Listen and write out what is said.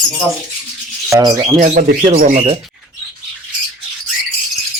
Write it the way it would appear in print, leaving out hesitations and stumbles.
আর আমি একবার দেখিয়ে দেবো আপনাদের।